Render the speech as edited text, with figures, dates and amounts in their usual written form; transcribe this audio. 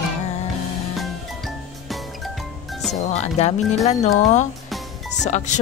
Ayan. So, ang dami nila, no? So, actually,